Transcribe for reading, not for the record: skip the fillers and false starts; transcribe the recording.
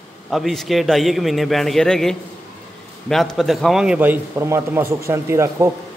अब इसके 2.5 एक महीने बैन के रह गए, ब्यात पर दिखावांगे भाई। परमात्मा सुख शांति रखो।